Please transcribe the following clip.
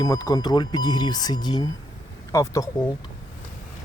Клімат-контроль, підігрів сидінь, автохолд.